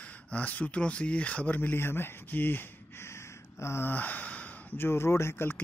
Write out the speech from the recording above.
सूत्रों से ये खबर मिली हमें कि जो रोड है कल।